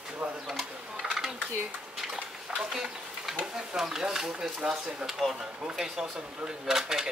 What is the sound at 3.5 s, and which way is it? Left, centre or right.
Speech, centre.